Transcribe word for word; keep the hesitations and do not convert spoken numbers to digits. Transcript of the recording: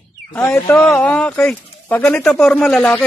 Ah, ito, okay. Pag ganito forma, lalaki.